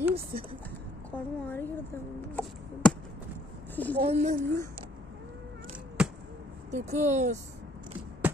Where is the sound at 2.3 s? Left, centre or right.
Centre.